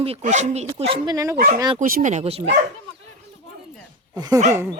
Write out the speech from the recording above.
കുശുമ്പി, ഇത് കുശുമ്പനാണോ? കുശുമ്പ, ആ കുശുമ്പനാ, കുശുമ്പൻ.